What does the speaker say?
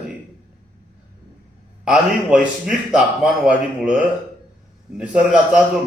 आणि वैश्विक तापमानवाढीमुळं निसर्गाचा जो